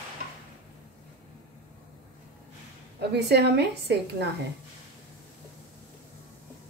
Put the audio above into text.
अब इसे हमें सेकना है।